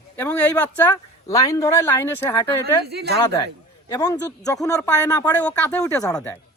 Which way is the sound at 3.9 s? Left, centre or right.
Centre.